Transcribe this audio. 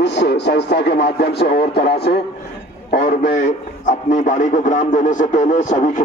इस संस्था के माध्यम से और तरह से, और मैं अपनी वाणी को विराम देने से पहले सभी।